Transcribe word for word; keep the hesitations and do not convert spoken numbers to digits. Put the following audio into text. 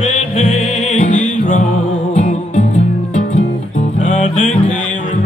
Everything is wrong. Nothing can.